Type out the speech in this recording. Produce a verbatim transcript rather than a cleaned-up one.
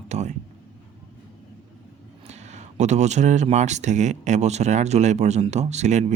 হয়। গত বছরের মার্চ থেকে এ বছরের আট জুলাই পর্যন্ত সিলেট।